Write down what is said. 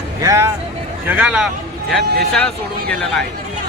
ह्या जगाला, ह्या देशाला सोडून गेलेला आहे.